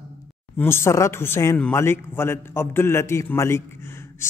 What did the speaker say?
Musarrat Hussain Malik वलद Abdul Latif Malik.